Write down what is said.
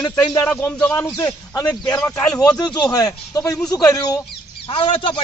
એને 3 દાડા ગોમ જવાનું છે અને પહેરવા કાલ હોજે જો હે, તો પછી હું શું કર્યું? હારું, ચો.